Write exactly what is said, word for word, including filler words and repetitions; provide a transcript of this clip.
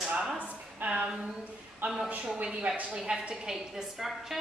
Ask. Um, I'm not sure whether you actually have to keep the structure.